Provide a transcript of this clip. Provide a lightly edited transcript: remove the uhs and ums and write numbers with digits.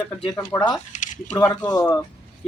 యొక్క జీతం కూడా ఇప్పుడు వరకు.